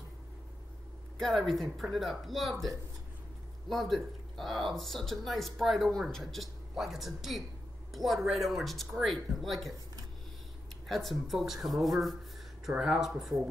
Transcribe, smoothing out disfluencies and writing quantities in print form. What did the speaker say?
Got everything printed up. Loved it. Loved it. Oh, such a nice bright orange. I just like it's a deep blood red orange. It's great. I like it. Had some folks come over to our house before.